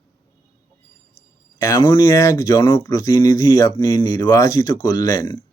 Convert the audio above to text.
এমনই এক জনপ্রতিনিধি আপনি নির্বাচিত করলেন।